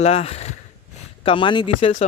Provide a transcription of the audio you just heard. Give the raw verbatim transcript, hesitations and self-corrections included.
मला कमानी दिसेल.